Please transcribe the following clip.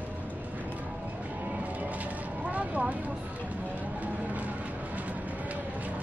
하나도 안 익었어.